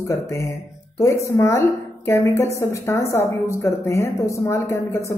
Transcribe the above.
करते हैं। तो एक small chemical substance आप यूज करते हैं, तो स्मॉल केमिकल।